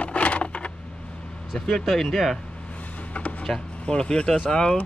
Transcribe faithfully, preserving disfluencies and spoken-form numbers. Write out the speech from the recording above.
There's a filter in there. Just pull the filters out.